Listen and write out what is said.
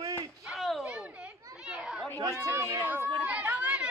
Each. Oh! Maybe tomatoes would have been better.